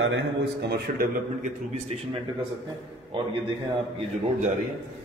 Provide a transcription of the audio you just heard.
रहे हैं वो इस कमर्शियल डेवलपमेंट के थ्रू भी स्टेशन में एंटर कर सकते हैं। और ये देखें आप, ये जो रोड जा रही है।